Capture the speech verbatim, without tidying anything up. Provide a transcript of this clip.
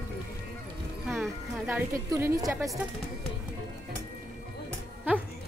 হ্যাঁ হ্যাঁ, দাঁড়িয়ে তুলে নিস চাপাসটা। হ্যাঁ।